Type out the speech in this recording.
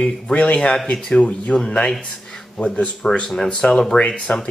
Really happy to unite with this person and celebrate something.